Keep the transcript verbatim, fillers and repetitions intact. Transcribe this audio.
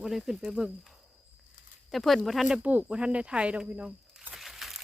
บ่ได้ขึ้นไปเบิ่ง แต่เพิ่นบ่ทันได้ปลูกบ่ทันได้ไถดอกพี่น้อง